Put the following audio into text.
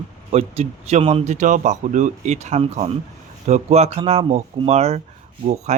ঐতিহ্যমণ্ডিত বাসুদেউ এই থানখন ঢকুৱাখনা মহকুমাৰ গোসাঁই।